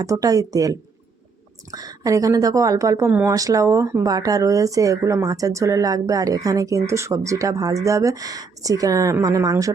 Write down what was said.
এতটাই তেল। আর এখানে দেখো অল্প অল্প মশলাও বাটা রয়েছে, এগুলো মাছের ঝোলে লাগবে। আর এখানে কিন্তু সবজিটা ভাজতে হবে, চিকেন মানে মাংস।